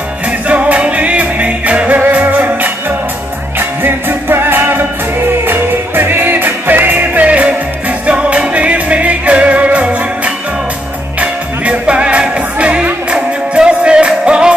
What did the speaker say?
Please don't leave me, girl. Into private, baby, baby. Please don't leave me, girl. If I have to sleep on your doorstep all